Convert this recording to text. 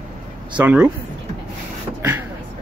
Sunroof.